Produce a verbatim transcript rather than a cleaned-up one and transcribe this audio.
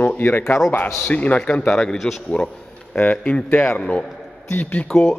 I Recaro bassi in alcantara grigio scuro. Eh, interno tipico.